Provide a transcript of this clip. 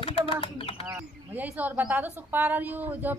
हाँ, भैया इसे और बता दो सुखपाल और यू जो।